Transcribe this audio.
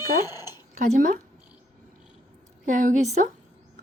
거야? 가지마? 그냥 여기 있어?